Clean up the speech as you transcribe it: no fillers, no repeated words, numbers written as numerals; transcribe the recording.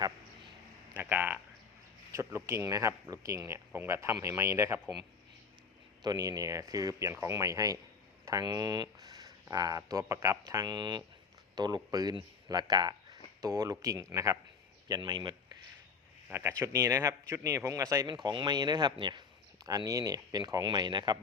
ครับ แล้วก็ ชุดลูกกลิ้งนะครับ ลูกกลิ้งเนี่ยผมก็ทำให้ใหม่ด้วยครับผม ตัวนี้เนี่ยคือเปลี่ยนของใหม่ให้ทั้ง ตัวประกับทั้งตัวลูกปืนแล้วก็ตัวลูกกลิ้งนะครับ เปลี่ยนใหม่หมด แล้วก็ชุดนี้นะครับ ชุดนี้ผมก็ใส่เป็นของใหม่นะครับเนี่ย อันนี้เนี่ยเป็นของใหม่นะครับ